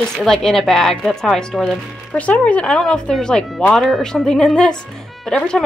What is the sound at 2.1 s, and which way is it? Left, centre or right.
Speech, left.